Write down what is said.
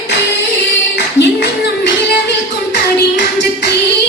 എന്നെന്നും നിലനിൽക്കും തടിമുഞ്ചത്തി.